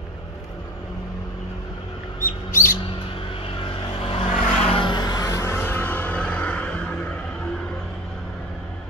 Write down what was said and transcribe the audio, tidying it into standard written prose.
(no speech)